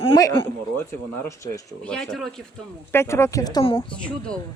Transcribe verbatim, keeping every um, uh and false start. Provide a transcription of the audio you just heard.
Ми У двадцятому році вона розчищувалася. П'ять років тому. П'ять років тому. Чудово.